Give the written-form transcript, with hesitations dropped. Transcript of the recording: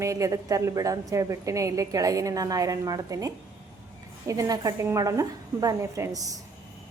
ಮೇಲೆ ಎದಕ್ಕೆ ತರಲಿ ಬಿಡ ಅಂತ ಹೇಳಿಬಿಟ್ಟಿನಿ. ಇಲ್ಲೇ ಕೆಳಗೇನೆ ನಾನು ಐರನ್ ಮಾಡ್ತೀನಿ. ಇದನ್ನು ಕಟ್ಟಿಂಗ್ ಮಾಡೋಣ ಬನ್ನಿ ಫ್ರೆಂಡ್ಸ್.